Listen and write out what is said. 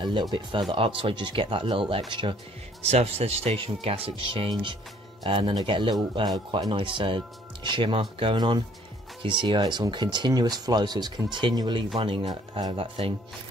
A little bit further up, so I just get that little extra surface agitation, gas exchange, and then I get a little quite a nice shimmer going on. You can see it's on continuous flow, so it's continually running that thing.